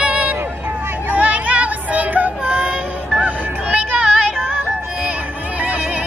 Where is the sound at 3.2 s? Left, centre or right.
Right.